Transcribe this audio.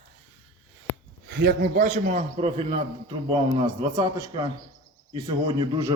Як ми бачимо, профільна труба у нас 20-очка. І сьогодні дуже